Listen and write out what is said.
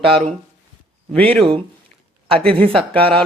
వీరు అతిథి సత్కారాలు.